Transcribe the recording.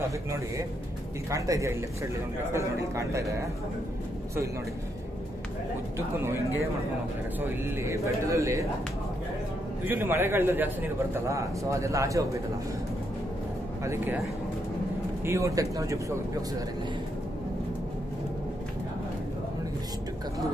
ಅದಕ್ಕೆ ನೋಡಿ ಇಲ್ಲಿ ಕಾಣ್ತಾ ಇದೆಯಾ, ಇಲ್ಲಿ ಲೆಫ್ಟ್ ಸೈಡ್ ಲೆಫ್ಟಲ್ಲಿ ನೋಡಿ ಇಲ್ಲಿ ಕಾಣ್ತಾ ಇದೆ. ಸೊ ಇಲ್ಲಿ ನೋಡಿ ಉದ್ದಕ್ಕೂ ಹಿಂಗೆ ಮಾಡ್ಕೊಂಡು ಹೋಗ್ತಾರೆ. ಸೊ ಇಲ್ಲಿ ಬೆಟ್ಟದಲ್ಲಿ ಯೂಶಲಿ ಮಳೆಗಾಲದಲ್ಲಿ ಜಾಸ್ತಿ ನೀರು ಬರುತ್ತಲ್ಲ, ಸೊ ಅದೆಲ್ಲ ಆಚೆ ಹೋಗ್ಬೇಕಲ್ಲ, ಅದಕ್ಕೆ ಈ ಒಂದು ಟೆಕ್ನಾಲಜಿ ಉಪಯೋಗಿಸಿದ್ದಾರೆ ಇಲ್ಲಿ. ನೋಡಿ ಎಷ್ಟು ಕತ್ಲು.